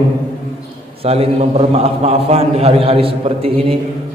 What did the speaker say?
Saling mempermaaf-maafan di hari-hari seperti ini.